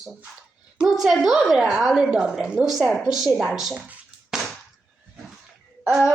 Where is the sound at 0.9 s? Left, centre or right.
Centre.